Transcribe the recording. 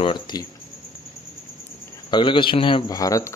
चक्रवर्ती। अगला क्वेश्चन है, भारत।